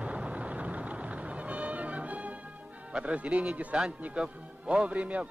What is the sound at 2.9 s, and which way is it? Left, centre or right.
A man's voice, right.